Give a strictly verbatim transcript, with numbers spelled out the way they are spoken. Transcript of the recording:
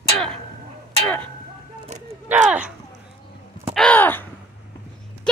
Uh, uh, uh.